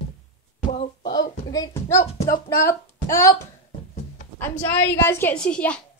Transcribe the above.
Whoa, whoa, okay, nope, nope, nope, nope. I'm sorry you guys can't see, yeah.